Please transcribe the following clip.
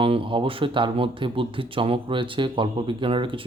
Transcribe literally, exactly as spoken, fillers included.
অবশ্যই তার মধ্যে বুদ্ধির চমক রয়েছে, কল্পবিজ্ঞানেরও কিছু।